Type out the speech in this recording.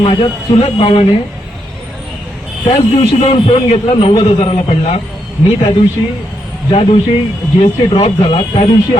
माझ्या चुलत भावाने त्याच दिवशी जाऊन फोन घेतला, 90,000ला पडला. मी त्या दिवशी, ज्या दिवशी जीएसटी ड्रॉप झाला त्या दिवशी.